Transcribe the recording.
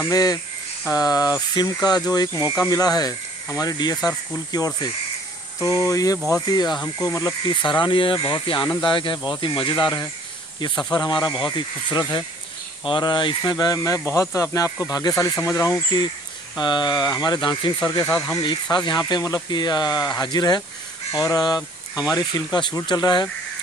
हमें फिल्म का जो एक मौका मिला है हमारे DSR school की ओर से, तो ये बहुत ही हमको मतलब कि सराहनीय है, बहुत ही आनंददायक है, बहुत ही मज़ेदार है। ये सफ़र हमारा बहुत ही खूबसूरत है और इसमें मैं बहुत अपने आप को भाग्यशाली समझ रहा हूँ कि हमारे दान सिंह सर के साथ हम एक साथ यहाँ पे मतलब कि हाजिर है और हमारी फिल्म का शूट चल रहा है।